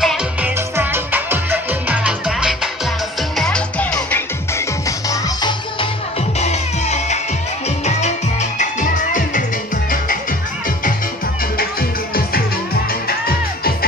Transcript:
Lima langkah langsung datang. Pacarku memang lima langkah baru lima. Tak perlu kirim surat.